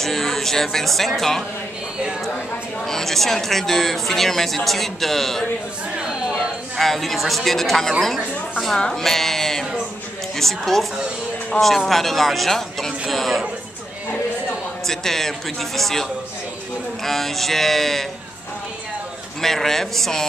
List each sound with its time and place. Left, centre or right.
0.0 s speech: centre
2.9 s speech: centre
5.9 s chatter: centre
6.8 s speech: centre
8.7 s a man's voice: centre
9.0 s a sound: centre
10.3 s speech: centre
11.6 s speech: left
11.9 s speech: centre
13.1 s music: centre
14.9 s a man's voice: centre
19.4 s a man's voice: centre